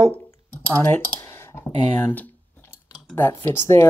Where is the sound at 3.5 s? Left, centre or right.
Left.